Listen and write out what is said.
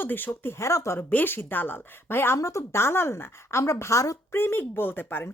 শক্তি হেরা তো আরো বেশি দালাল। ভাই আমরা তো দালাল না, আমরা ভারত প্রেমিক বলতে পারেন।